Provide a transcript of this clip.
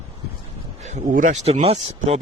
Uğraştırmaz.